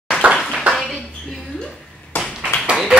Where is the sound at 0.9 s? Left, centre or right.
Centre.